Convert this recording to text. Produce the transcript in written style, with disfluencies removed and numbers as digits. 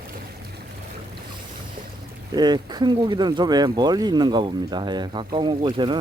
예, 큰 고기들은 좀 멀리 있는가 봅니다. 예, 가까운 곳에는.